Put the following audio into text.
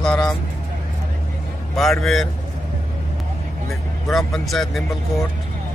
Ram, Barmer, ग्राम panchayat निम्बलकोट।